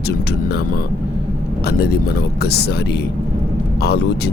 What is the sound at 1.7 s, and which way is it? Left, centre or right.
Speech, left.